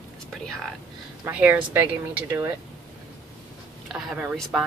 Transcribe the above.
It's pretty hot. My hair is begging me to do it. I haven't responded.